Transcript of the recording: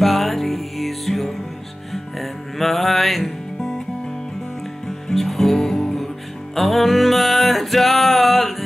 Body is yours and mine. So hold on, my darling.